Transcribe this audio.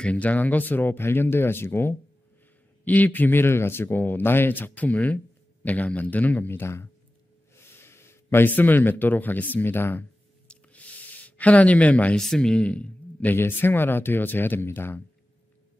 굉장한 것으로 발견되어지고 이 비밀을 가지고 나의 작품을 내가 만드는 겁니다. 말씀을 맺도록 하겠습니다. 하나님의 말씀이 내게 생활화되어져야 됩니다.